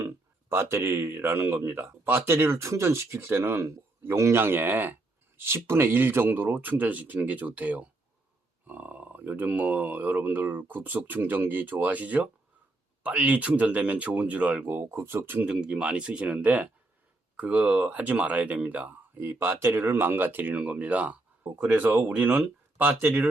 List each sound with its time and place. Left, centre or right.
0.0 s speech: right
15.4 s speech: centre
19.1 s speech: right